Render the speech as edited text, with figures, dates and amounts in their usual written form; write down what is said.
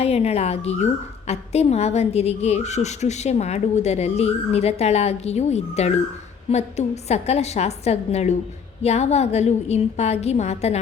ಪರಾಯಣಳಾಗಿಯೂ ಅತ್ತೆ ಮಾವಂದಿರಿಗೆ ಶುಶ್ರೂಷೆ ಮಾಡುವುದರಲ್ಲಿ ನಿರತಳಾಗಿಯೂ ಇದ್ದಳು ಮತ್ತು ಸಕಲ ಶಾಸ್ತ್ರಜ್ಞಳು. ಯಾವಾಗಲೂ ಇಂಪಾಗಿ.